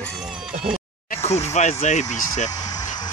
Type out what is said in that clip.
Kurwa, jest zajebiście.